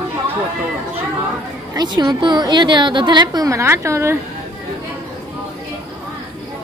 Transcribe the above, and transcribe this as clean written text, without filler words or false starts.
Anh chỉ một bữa yêu thì đầu tiên lấy bữa mà nó cho rồi.